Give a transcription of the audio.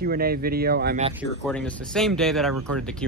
Q&A video. I'm actually recording this the same day that I recorded the Q&A.